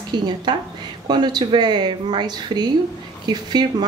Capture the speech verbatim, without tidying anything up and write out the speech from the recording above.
Tá? Quando tiver mais frio, que firmar.